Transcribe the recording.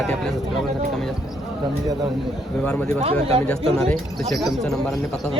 आपल्या सबस्क्रायबरसाठी कमी जास्त? कमी जादा होऊन जाईल. व्यवहारमध्ये बसल्यावर कमी जास्त होणार आहे. तर शेट, तुमचा नंबर आणि पत्ता.